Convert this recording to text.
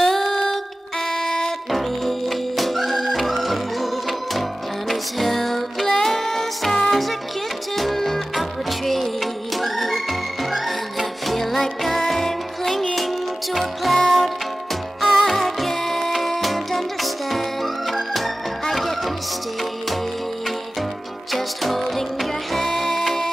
Look at me. I'm as helpless as a kitten up a tree. And I feel like I'm clinging to a cloud I can't understand. I get misty just holding your hand.